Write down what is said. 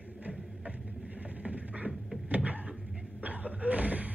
(no speech)